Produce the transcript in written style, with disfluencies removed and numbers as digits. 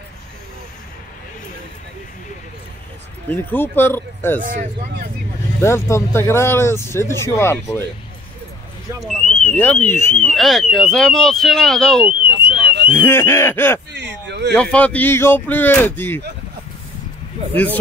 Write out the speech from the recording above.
Mini Cooper S, Delta integrale, 16 valvole. Gli amici, ecco, sei emozionato, oh. Gli ho fatti i complimenti.